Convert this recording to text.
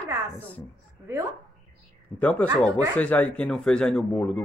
Bagaço. É sim. Viu? Então, pessoal, vocês aí, quem não fez aí no bolo do